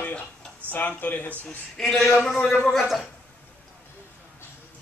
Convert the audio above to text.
Santo eres Jesús. Y le digo, hermano, yo puedo cantar.